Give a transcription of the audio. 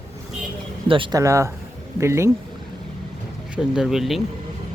10তলা building, সুন্দর building.